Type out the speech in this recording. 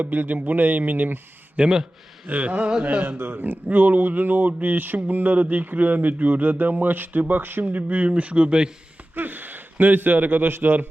Bildim, buna eminim. Değil mi? Evet, aynen doğru. Yol uzun olduğu için bunlara da ikram ediyoruz. Adam açtı. Bak şimdi büyümüş göbek. Neyse arkadaşlar.